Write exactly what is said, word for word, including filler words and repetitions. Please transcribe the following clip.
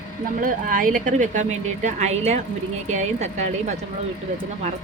നമ്മൾ അയിലക്കറി വെക്കാൻ വേണ്ടിയിട്ട് അയില മുരിങ്ങയ്ക്കായും തക്കാളിയും പച്ചമുളകും ഇട്ട് വെച്ചൊന്ന് വറുത്ത്.